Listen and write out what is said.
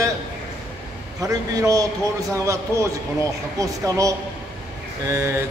カルビノ徹さんは当時この箱スカの、